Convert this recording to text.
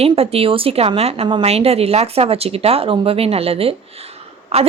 பற்றி யோசிக்காமல் நம்ம மைண்டை ரிலாக்ஸாக வச்சுக்கிட்டா ரொம்பவே நல்லது. அது.